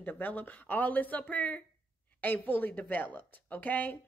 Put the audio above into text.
Developed. All this up here ain't fully developed, okay?